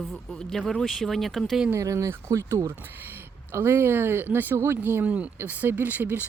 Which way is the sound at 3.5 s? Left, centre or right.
Right.